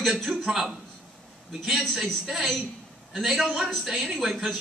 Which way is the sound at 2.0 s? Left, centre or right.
Centre.